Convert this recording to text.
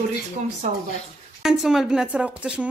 وريتكم صوبات. أنتم البنات راه وقتاش.